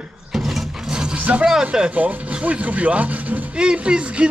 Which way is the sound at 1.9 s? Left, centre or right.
Right.